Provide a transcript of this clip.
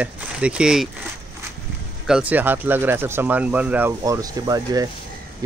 देखिए कल से हाथ लग रहा है, सब सामान बन रहा है और उसके बाद जो है।